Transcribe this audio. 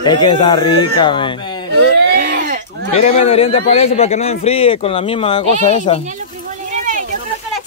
Es que está rica, man. Míreme, deberían tapar eso para que no enfríe con la misma cosa esa. Yo creo que la